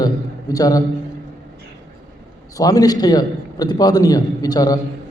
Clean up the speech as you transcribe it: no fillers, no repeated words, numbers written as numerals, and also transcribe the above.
ವಿಚಾರ, ಸ್ವಾಮಿನಿಷ್ಠೆಯ ಪ್ರತಿಪಾದನೆಯ ವಿಚಾರ.